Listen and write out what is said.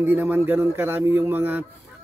Hindi naman ganun karami yung mga